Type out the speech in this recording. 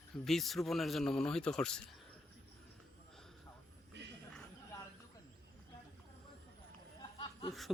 বীজ রোপণের জন্য মনোনীত করছে। খুব।